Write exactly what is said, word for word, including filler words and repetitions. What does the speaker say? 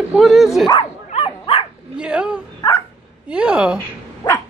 What is it? Yeah. Yeah.